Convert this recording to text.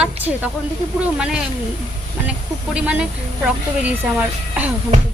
যাচ্ছে তখন দেখি পুরো মানে মানে খুব পরিমাণে রক্ত বেরিয়েছে আমার ওখান থেকে।